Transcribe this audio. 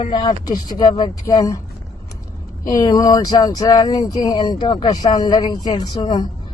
ఆర్టిస్ట్గా బతికాను. ఈ 3 సంవత్సరాల నుంచి ఎంతో కష్టం అందరికీ తెలుసు.